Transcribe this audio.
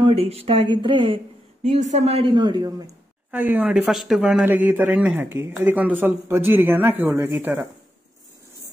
ನೋಡಿ, ಇಷ್ಟ ಆಗಿದ್ರೆ ನೀವು ಸಹ ಮಾಡಿ ನೋಡಿ ಒಮ್ಮೆ. ಹಾಗೆ ನೋಡಿ, ಫಸ್ಟ್ ಬಾಣಲೆಗೆ ಈ ಥರ ಎಣ್ಣೆ ಹಾಕಿ ಅದಕ್ಕೊಂದು ಸ್ವಲ್ಪ ಜೀರಿಗೆಯನ್ನು ಹಾಕಿಕೊಳ್ಬೇಕು ಈ ಥರ.